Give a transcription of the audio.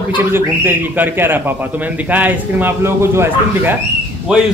पीछे पीछे घूमते हैं कि कर क्या रहा पापा। तो मैंने दिखाया आइसक्रीम आप लोगों को, जो आइसक्रीम दिखाया वही।